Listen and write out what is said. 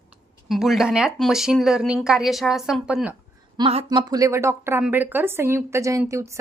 बुलढाण्यात machine learning कार्यशाळा संपन्न. महात्मा फुले व डॉक्टर आंबेडकर संयुक्त जयंती उत्सव.